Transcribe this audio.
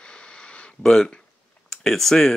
But it said.